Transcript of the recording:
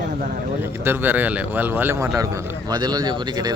ఇద్దరు పెరగాలి, వాళ్ళు వాళ్ళే మాట్లాడుకున్నారు. మధ్యలో చెప్పని ఇక్కడ.